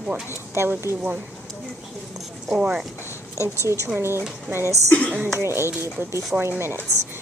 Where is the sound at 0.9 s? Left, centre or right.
Left.